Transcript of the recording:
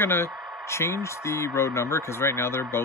Gonna change the road number because right now they're both